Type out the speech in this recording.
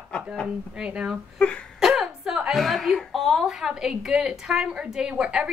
Done right now. So I love you all. Have a good time or day wherever.